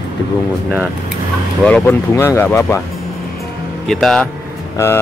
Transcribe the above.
Dibungkus. Nah, walaupun bunga nggak apa-apa, kita.